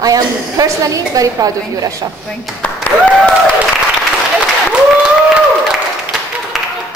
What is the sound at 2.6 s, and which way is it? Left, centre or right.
Speech, left.